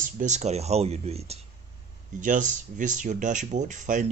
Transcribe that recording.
Basically how you do it. You just visit your dashboard, find